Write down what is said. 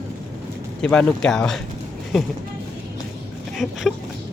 ที่บ้านลูกกาว